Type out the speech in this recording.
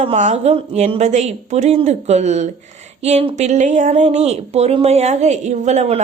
ஆகும் என்பதை புரிந்து கொள். என் பிள்ளையான நீ பொறுமையாக இவ்வளவு.